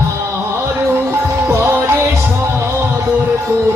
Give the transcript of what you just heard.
পরে সদর।